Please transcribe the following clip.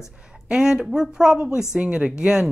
and we're probably seeing it again.